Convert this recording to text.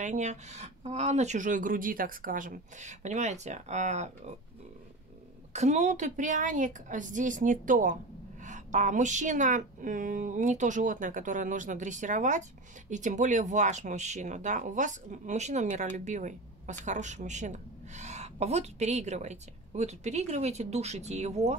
На чужой груди, так скажем. Понимаете? Кнут и пряник здесь не то. А мужчина не то животное, которое нужно дрессировать, и тем более ваш мужчина, да. У вас мужчина миролюбивый, у вас хороший мужчина. А вы тут переигрываете. Вы тут переигрываете, душите его.